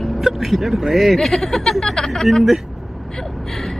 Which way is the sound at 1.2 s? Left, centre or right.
Centre.